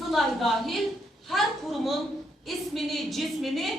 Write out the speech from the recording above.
Kızılay dahil her kurumun ismini, cismini.